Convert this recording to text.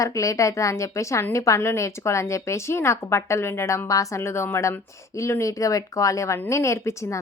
Late అవుతుంది అని చెప్పేసి అన్ని పనులు నేర్చుకోవాలని చెప్పేసి నాకు బట్టలు పిండడం, బాసన్లు తోమడం, ఇల్లు నీట్గా పెట్టుకోవాలి అవన్నీ నేర్పించింది.